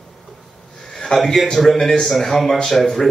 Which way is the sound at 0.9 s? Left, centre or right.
Centre.